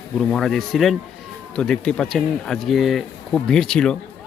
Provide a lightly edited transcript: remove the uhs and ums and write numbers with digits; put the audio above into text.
গুরু মহারাজ এসেছিলেন। তো দেখতেই পাচ্ছেন আজকে খুব ভিড় ছিল।